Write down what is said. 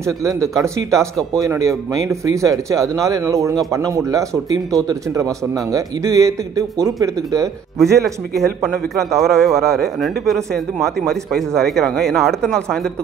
நிமிஷத்தில் இந்த கடைசி டாஸ்க் அப்போ என்னுடைய மைண்டு ஃப்ரீஸ் ஆகிடுச்சு, அதனால என்னால் ஒழுங்காக பண்ண முடியல, ஸோ டீம் தோத்துருச்சுன்ற மாதிரி சொன்னாங்க. இது ஏற்றுக்கிட்டு பொறுப்பு எடுத்துக்கிட்டு விஜயலட்சுமிக்கு ஹெல்ப் பண்ண விக்ராந்த் அவராகவே வராரு. ரெண்டு பேரும் சேர்ந்து மாற்றி மாற்றி ஸ்பைசஸ் அரைக்கிறாங்க. ஏன்னா அடுத்த நாள் சாயந்தரத்துக்கு.